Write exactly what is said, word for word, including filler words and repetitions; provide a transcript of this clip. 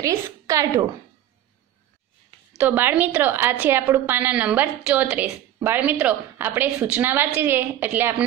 કાઢો. તો બાળમિત્રો, આ છે આપણું પાના નંબર ચોત્રીસ. બાળમિત્રો, આપણે સૂચના વાંચીએ એટલે આપણે.